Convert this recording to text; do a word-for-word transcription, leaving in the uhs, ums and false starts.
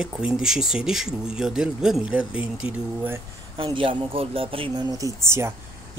quindici sedici luglio del duemilaventidue. Andiamo con la prima notizia.